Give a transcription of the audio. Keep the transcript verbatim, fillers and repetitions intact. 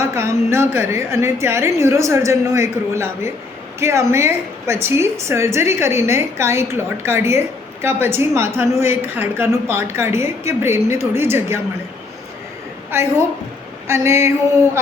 કામ ન કરે અને ત્યારે ન્યુરોસર્જનનો એક રોલ આવે કે અમે પછી સર્જરી કરીને કાંઈ ક્લોટ કાઢીએ કાં પછી માથાનું એક હાડકાનું પાર્ટ કાઢીએ કે બ્રેનને થોડી જગ્યા મળે. I hope અને હું.